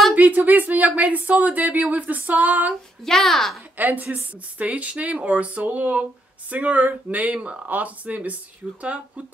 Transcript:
BTOB's Minhyuk made his solo debut with the song Yeah. And his stage name or solo singer name, artist name is Yuta.